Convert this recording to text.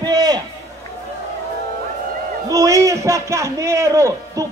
Luísa Carneiro, do